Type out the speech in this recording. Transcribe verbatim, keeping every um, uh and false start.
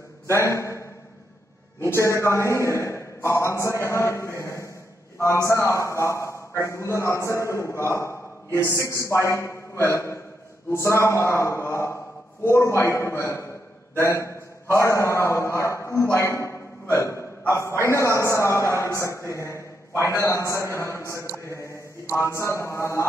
Then नीचे जगह नहीं है, आप आंसर यहां लिखते हैं। आंसर आपका कंक्लूजन आंसर ये होगा, ये six by twelve, दूसरा हमारा होगा four by twelve, then third हमारा होगा two by twelve. अब फाइनल आंसर आप यहां लिख सकते हैं, फाइनल आंसर यहां लिख सकते हैं कि आंसर हमारा।